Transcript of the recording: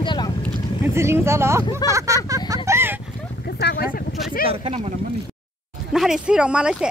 Jiling jalo. Nahari swi rok malai se.